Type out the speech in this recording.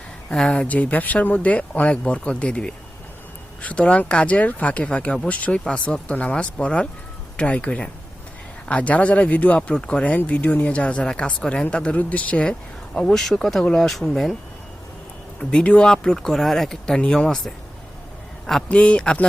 যে ব্যবসার মধ্যে অনেক বরকত দিয়ে দিবে। সুতরাং কাজের ফাঁকে ফাঁকে অবশ্যই পাঁচ ওয়াক্ত নামাজ পড়ার ট্রাই করেন। আর যারা যারা ভিডিও আপলোড করেন, ভিডিও নিয়ে যারা যারা কাজ করেন, তাদের উদ্দেশ্যে অবশ্যই কথাগুলো শুনবেন। ভিডিও আপলোড করার এক একটা নিয়ম আছে। আপনি আপনার